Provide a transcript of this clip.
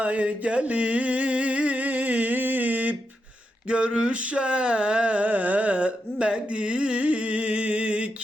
Gelip görüşemedik.